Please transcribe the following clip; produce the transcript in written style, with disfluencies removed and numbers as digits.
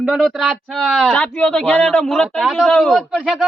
ગુંડોનો ત્રાસ છે. ચા પીવો તો ઘેર હેડો, મુહૂર્ત થઈ ગયું ચા તો પીવો જ પડશે.